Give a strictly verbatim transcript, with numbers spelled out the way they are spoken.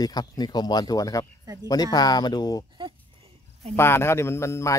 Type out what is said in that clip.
ดีครับนิคมออนทัวร์นะครับ สวัสดี วันนี้พามาดู ปลานะครับนี่มันมันมา